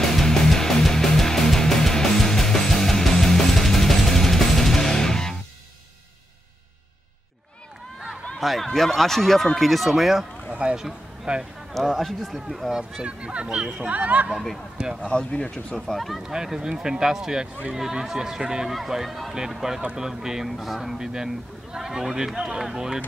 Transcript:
Hi, we have Ashi here from KJ Somaiya. Hi, Ashi. Hi. Ashi, just let me, so you come all the way from Bombay. Yeah. How's been your trip so far to? It has been fantastic actually. We reached yesterday, we played quite a couple of games, and we then boarded